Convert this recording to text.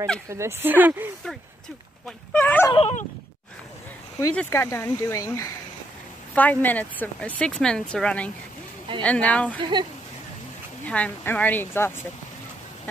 Ready for this? 3, 2, 1. We just got done doing 5 minutes, or 6 minutes of running, and now I'm already exhausted.